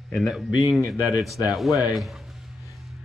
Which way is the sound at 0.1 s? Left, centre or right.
Centre.